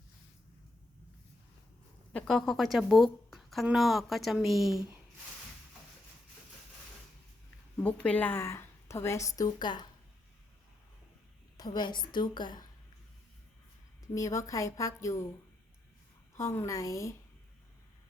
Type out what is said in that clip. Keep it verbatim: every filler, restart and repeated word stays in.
แล้วก็เขาก็จะ book ข้างนอกก็จะมี book เวลา Tvättstuga Tvättstuga มีว่าใครพักอยู่ห้องไหน